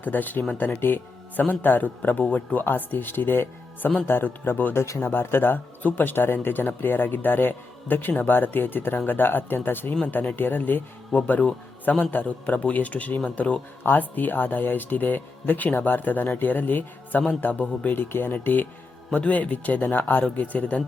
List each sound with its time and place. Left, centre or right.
0.0 s speech: left
2.6 s a man's voice: left
18.0 s speech: left